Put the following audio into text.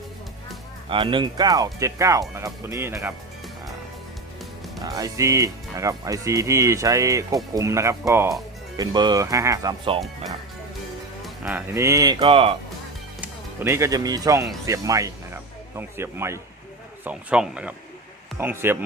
1979นะครับตัวนี้นะครับIC นะครับ IC ที่ใช้ควบคุมนะครับก็เป็นเบอร์ 5532 นะครับ ทีนี้ก็ ตัวนี้ก็จะมีช่องเสียบไม้นะครับช่องเสียบไม้ สองช่องนะครับ ช่องเสียบ